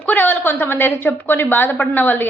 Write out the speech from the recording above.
చెప్పుకునే వాళ్ళు కొంతమంది అయితే చెప్పుకొని బాధపడిన వాళ్ళు.